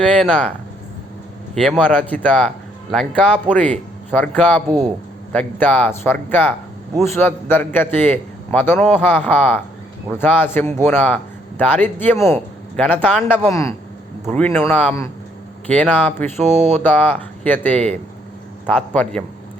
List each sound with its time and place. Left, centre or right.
0.0 s speech: centre
1.8 s a man's voice: centre
16.6 s a sound: right
16.8 s a man's voice: centre